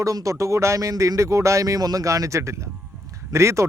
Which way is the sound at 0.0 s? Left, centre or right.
Right.